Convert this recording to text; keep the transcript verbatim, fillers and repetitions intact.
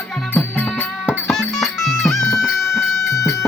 கணமுள்ள.